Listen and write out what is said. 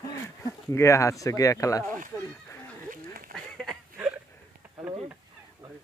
गया हाथ से, गया खलास।